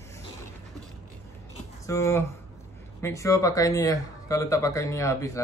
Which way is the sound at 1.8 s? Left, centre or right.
Centre.